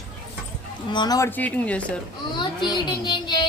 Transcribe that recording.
మొన్న కూడా చీటింగ్ చేశారు. చీటింగ్ ఏం.